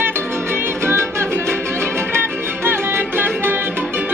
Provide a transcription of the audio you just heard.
Estuvimos gozando y un ratito de placer.